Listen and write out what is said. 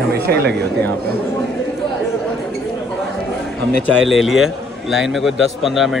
हमेशा ही लगी होती है यहाँ पे। हमने चाय ले ली है, लाइन में कोई 10-15 मिनट।